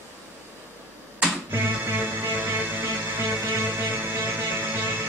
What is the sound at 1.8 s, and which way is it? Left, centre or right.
Music, right.